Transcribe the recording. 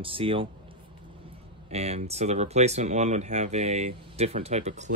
Seal. And so the replacement one would have a different type of clip.